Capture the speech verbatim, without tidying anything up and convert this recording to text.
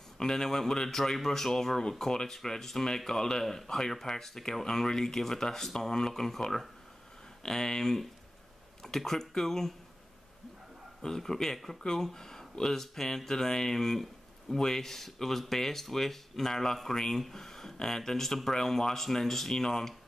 And then I went with a dry brush over with Codex Grey just to make all the higher parts stick out and really give it that stone looking colour. Um, the Crypt Ghoul, was it Crypt, yeah, Crypt Ghoul was painted um, with, it was based with Knarloc Green, and then just a brown wash, and then just, you know,